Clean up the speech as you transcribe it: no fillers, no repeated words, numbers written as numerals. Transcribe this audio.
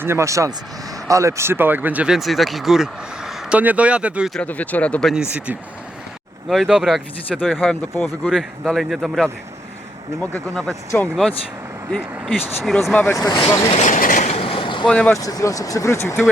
Nie ma szans. Ale przypał, jak będzie więcej takich gór, to nie dojadę do jutra do wieczora do Benin City. No i dobra, jak widzicie, dojechałem do połowy góry, dalej nie dam rady. Nie mogę go nawet ciągnąć i iść i rozmawiać tak z wami, ponieważ przed chwilą się przewrócił. Tyłek.